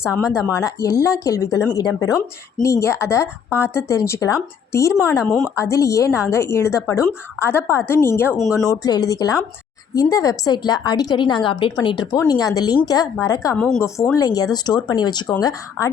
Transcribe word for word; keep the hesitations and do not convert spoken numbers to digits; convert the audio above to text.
சம்மந்தமான எல்லா கேள்விகளும் இடம்பெறும். நீங்கள் அதை பார்த்து தெரிஞ்சுக்கலாம். தீர்மானமும் அதிலேயே நாங்கள் எழுதப்படும். அதை பார்த்து நீங்கள் உங்கள் நோட்டில் எழுதிக்கலாம். இந்த வெப்சைட்டில் அடிக்கடி நாங்கள் அப்டேட் பண்ணிகிட்ருப்போம். நீங்கள் அந்த லிங்க்கை மறக்காமல் உங்கள் ஃபோனில் எங்கேயாவது ஸ்டோர் பண்ணி வச்சுக்கோங்க.